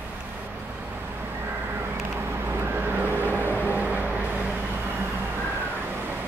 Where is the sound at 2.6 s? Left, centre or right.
Right.